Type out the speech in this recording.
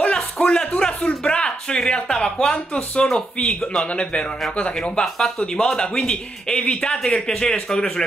Ho la scollatura sul braccio in realtà, ma quanto sono figo. No, non è vero, è una cosa che non va affatto di moda, quindi evitate per piacere le scollature sulle